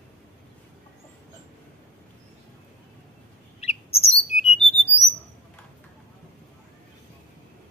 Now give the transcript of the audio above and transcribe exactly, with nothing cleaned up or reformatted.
(no speech)